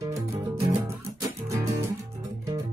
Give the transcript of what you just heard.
(no speech)